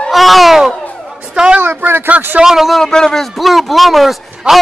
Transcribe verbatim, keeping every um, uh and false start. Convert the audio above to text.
Oh, Styler Brandon Kirk showing a little bit of his blue bloomers.